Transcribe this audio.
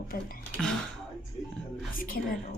Open. This cannot.